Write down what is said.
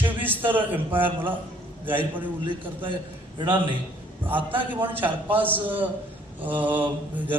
120 तर एम्पायर मला जाहीरपणे उल्लेख करता येणार नाही, पण आता किमान 4-5.